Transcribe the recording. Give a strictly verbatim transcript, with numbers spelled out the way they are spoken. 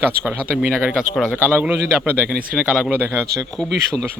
কাজ করা, সাথে মিনাকারি কাজ করা আছে। কালারগুলো যদি আপনারা দেখেন, স্ক্রিনে কালারগুলো দেখা যাচ্ছে, খুবই সুন্দর সুন্দর।